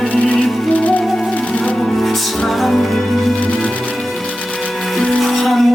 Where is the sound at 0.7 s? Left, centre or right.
Left.